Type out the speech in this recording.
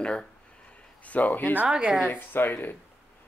So he's pretty excited.